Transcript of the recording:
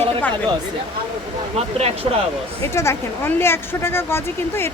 নিতে পারবেন। আছে মাত্র 100 টাকা গজ। এটা দেখেন, অনলি 100 টাকা গজে কিন্তু।